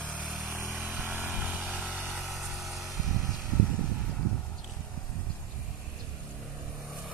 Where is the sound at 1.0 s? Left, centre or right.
Right.